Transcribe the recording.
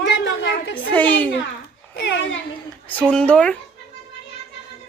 সেই সুন্দর।